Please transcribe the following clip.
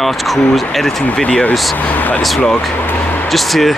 Articles, editing videos like this vlog, just to